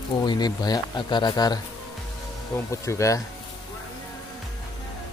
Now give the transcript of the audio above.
Oh, ini banyak akar-akar rumput juga.